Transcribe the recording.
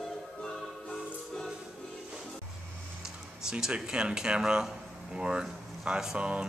So you take a Canon camera or iPhone.